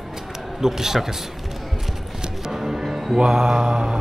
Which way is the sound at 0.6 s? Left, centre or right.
Centre.